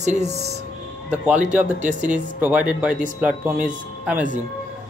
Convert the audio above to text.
Series, the quality of the test series provided by this platform is amazing.